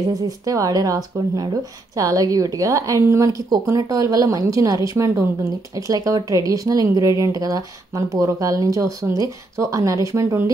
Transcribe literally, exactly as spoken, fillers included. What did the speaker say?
వేసేసి ఇస్తే వాడే రాసుకుంటున్నాడు చాలా క్యూట్గా. అండ్ మనకి కోకోనట్ ఆయిల్ వల్ల మంచి నరిష్మెంట్ ఉంటుంది. It's like our traditional ingredient కదా, మన పూర్వకాలం నుంచి వస్తుంది. సో ఆ నరిష్మెంట్ ఉండి.